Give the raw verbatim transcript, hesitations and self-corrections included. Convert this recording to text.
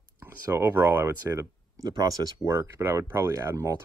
So overall, I would say the, the process worked, but I would probably add multiple.